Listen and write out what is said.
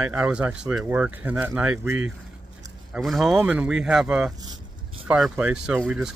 I was actually at work, and that night I went home, and we have a fireplace, so we just